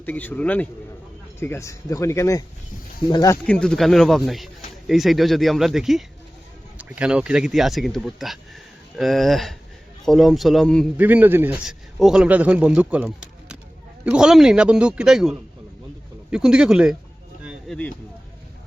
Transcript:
থেকে শুরু না নি? ঠিক আছে, দেখুন এখানে মেলাত কিন্তু দোকানের অভাব নাই। এই সাইডেও যদি আমরা দেখি, এখানেও কিতাকিতি আছে কিন্তু বোর্ডটা কলম সলম বিভিন্ন জিনিস আছে। ও কলমটা দেখুন, বন্দুক কলম। এগু কলম নি না বন্দুক কিতাই গো? ই কোন দিকে খুলে? এদিকে।